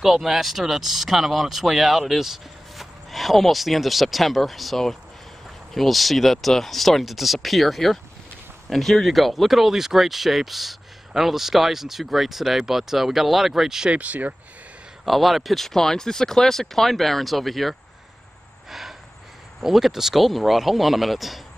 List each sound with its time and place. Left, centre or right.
0.0 s speech: centre
13.9 s speech: right
15.0 s speech: centre
18.7 s a sound: centre
19.6 s speech: centre